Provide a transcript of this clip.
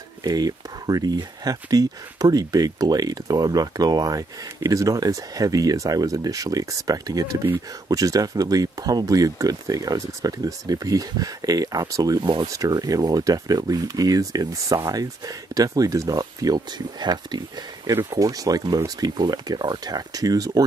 A pretty hefty, pretty big blade, though I'm not gonna lie, it is not as heavy as I was initially expecting it to be, which is definitely probably a good thing. I was expecting this to be a absolute monster, and while it definitely is in size, it definitely does not feel too hefty. And of course, like most people that get RTAK 2s or